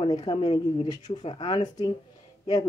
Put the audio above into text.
When they come in and give you this truth and honesty. Yeah,